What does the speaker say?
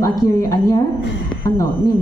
Akiri anir, ano ni.